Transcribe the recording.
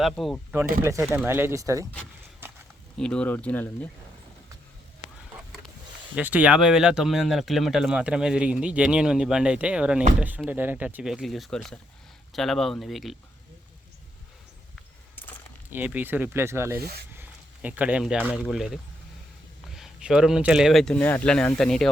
దాదాపు 20+ అయితే మైలేజ్ ఇస్తుంది. ఈ డోర్ ఒరిజినల్ ఉంది. జస్ట్ 50,900 కిలోమీటర్లు మాత్రమే తిరిగింది. జెన్యున్ ఉంది బండి అయితే. ఎవరైనా ఇంట్రెస్ట్ ఉంటే డైరెక్ట్ వచ్చి వెహికల్ చూసుకోరు సార్. చాలా బాగుంది వెహికల్. ఏ పీసు రిప్లేస్ కాలేదు, ఎక్కడ ఏం డ్యామేజ్ కూడా లేదు. షోరూమ్ నుంచి ఏవైతున్నాయో అట్లనే అంత నీట్గా.